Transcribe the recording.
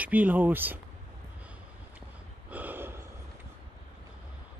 Spielhaus.